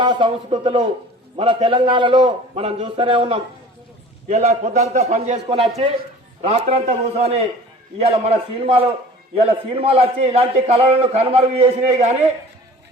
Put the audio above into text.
సంస్కృతులు మన తెలంగాణలో మనం చూస్తూనే ఉన్నాం. ఇలా పొద్దంతా పని చేసుకొని వచ్చి రాత్రంతా కూర్చొని ఇవాళ మన సినిమాలు, ఇవాళ సినిమాలు వచ్చి ఇలాంటి కళలను కనుమరుగు చేసినాయి. కానీ.